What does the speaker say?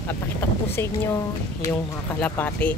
Papakita ko po sa inyo yung mga kalapati.